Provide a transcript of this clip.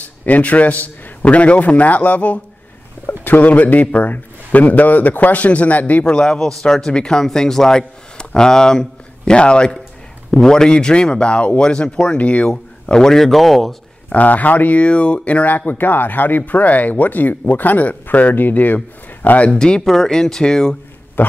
Interests. We're going to go from that level to a little bit deeper. The questions in that deeper level start to become things like, what do you dream about? What is important to you? What are your goals? How do you interact with God? How do you pray? What kind of prayer do you do? Deeper into the